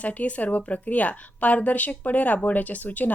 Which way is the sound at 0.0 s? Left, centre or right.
Left.